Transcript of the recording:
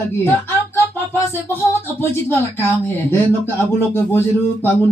तो आपका पापा से बहुत अपोजिट वाला काम है। De nokké abu lokké bojeru pangun.